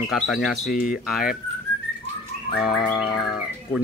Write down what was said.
Katanya si Aep.